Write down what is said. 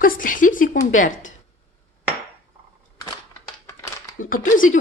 كاس الحليب تيكون بارد، نقدروا نزيدو.